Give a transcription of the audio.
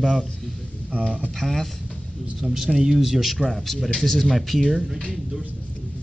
About a path. So I'm just going to use your scraps, but if this is my pier,